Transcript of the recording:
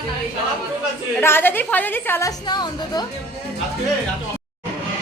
রাজাজি ফাজাজি চালাস না অন্তত।